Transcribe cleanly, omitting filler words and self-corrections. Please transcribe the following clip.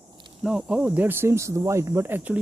No, oh, there seems the white, but actually